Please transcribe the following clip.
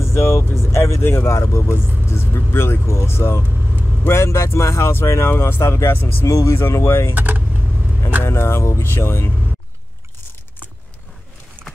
Dope. Just everything about it was just really cool. So we're heading back to my house right now. We're gonna stop and grab some smoothies on the way, and then we'll be chilling.